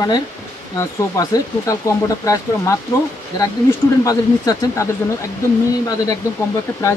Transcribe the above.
Soap আছে। Total কম্বোটা price পড়ে মাত্র, যারা একদম স্টুডেন্ট বাজেট নিতে চাচ্ছেন তাদের জন্য একদম মিনি বাজেট, একদম কম্বো একটা প্রাইস।